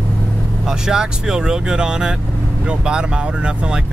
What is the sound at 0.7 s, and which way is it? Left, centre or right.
Speech, centre.